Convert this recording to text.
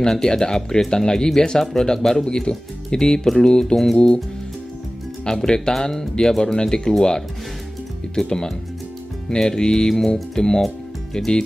Nanti ada upgradean lagi, biasa produk baru begitu. Jadi perlu tunggu upgradean, dia baru nanti keluar. Itu teman. Ini remove the mob. Jadi